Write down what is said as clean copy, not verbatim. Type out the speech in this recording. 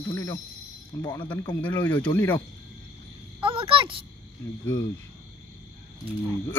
Trốn đi đâu? Con bọ nó tấn công tới nơi rồi trốn đi đâu? Oh my God. Good.